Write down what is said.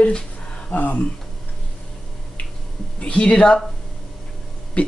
Heat it up.